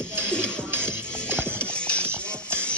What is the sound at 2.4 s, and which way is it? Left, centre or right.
Music, centre.